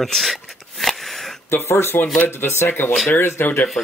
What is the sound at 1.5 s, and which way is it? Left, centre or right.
Speech, left.